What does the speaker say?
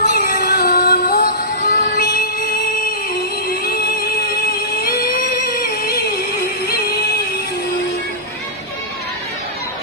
المؤمنين.